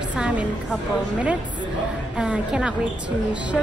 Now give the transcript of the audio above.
Time in a couple minutes. I cannot wait to show.